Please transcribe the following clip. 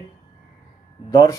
দর্শন।